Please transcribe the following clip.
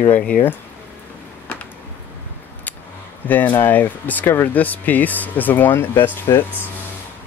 Right here. Then I've discovered this piece is the one that best fits.